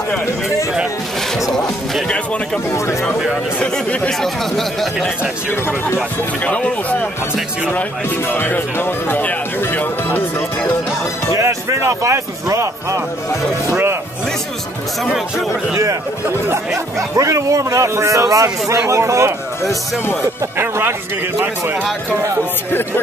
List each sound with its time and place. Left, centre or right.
1.5 s speech: centre
2.7 s speech: left
3.5 s speech: centre
4.2 s speech: centre
6.4 s speech: left
8.3 s speech: left
11.3 s speech: right
15.7 s speech: right
17.1 s speech: right
20.5 s speech: right